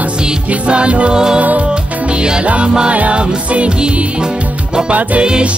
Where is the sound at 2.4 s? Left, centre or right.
Right.